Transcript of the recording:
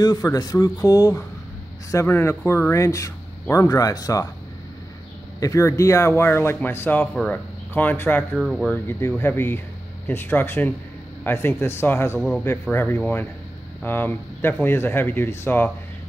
For the ThruCool 7¼ inch worm drive saw. If you're a DIYer like myself or a contractor where you do heavy construction, I think this saw has a little bit for everyone. Definitely is a heavy duty saw.